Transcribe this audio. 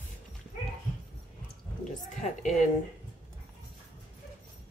And just cut in.